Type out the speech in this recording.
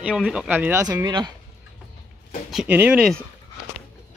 Qué bonito calidad se mira. Chiquilibris.